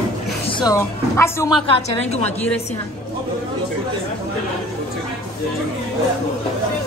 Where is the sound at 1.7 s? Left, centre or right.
Left.